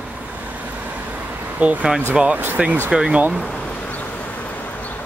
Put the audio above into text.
All kinds of art things going on.